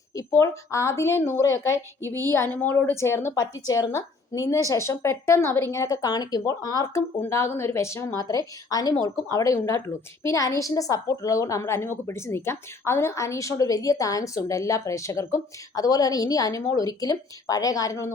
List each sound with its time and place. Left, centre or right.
0.3 s a woman's voice: left
3.3 s a woman's voice: left
5.9 s a woman's voice: left
8.2 s a woman's voice: left
15.8 s a woman's voice: left